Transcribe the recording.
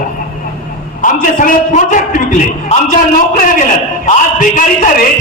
आमचे सगळे प्रोजेक्ट विकले, आमच्या नोकऱ्या गेल्या. आज बेकारीचा रेट.